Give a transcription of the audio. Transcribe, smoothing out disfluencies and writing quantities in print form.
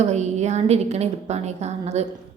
വയ്യാണ്ടിരിക്കണ ഇരിപ്പാണ് ഈ കാണുന്നത്.